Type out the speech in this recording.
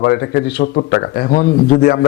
আবার এটা কেজি 70 টাকা। এখন যদি আমরা